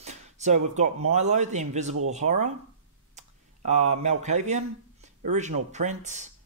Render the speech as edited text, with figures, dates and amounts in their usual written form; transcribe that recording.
So we've got Milo, the Invisible Horror, Malkavian, original prints.